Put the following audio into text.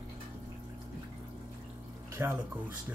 Calico.